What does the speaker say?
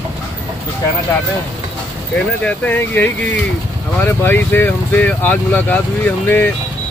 कुछ कहना चाहते हैं? कहना चाहते हैं कि यही कि हमारे भाई से हमसे आज मुलाकात हुई, हमने।